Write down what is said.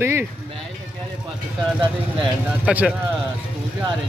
میں ایہہ کہیا جے پاکستان دا تے انگلینڈ دا۔ اچھا۔ سکول جا رہے۔